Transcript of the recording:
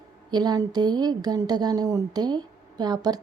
ఇలాంటి గంటగానే ఉంటే పేపర్.